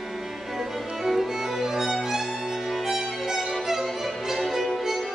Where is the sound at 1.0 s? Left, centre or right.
Centre.